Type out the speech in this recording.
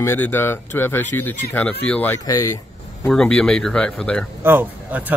Committed to FSU that you kind of feel like, hey, we're going to be a major factor there? Oh, a ton.